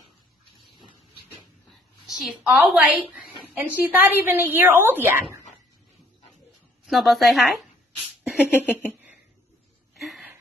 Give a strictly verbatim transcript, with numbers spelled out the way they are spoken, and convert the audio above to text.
She's all white, and she's not even a year old yet. Snowball, say hi.